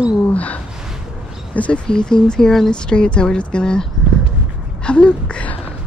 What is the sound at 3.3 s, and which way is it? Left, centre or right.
Speech, centre.